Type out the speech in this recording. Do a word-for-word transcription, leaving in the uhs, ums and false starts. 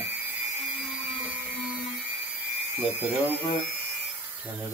Flip it over, turn it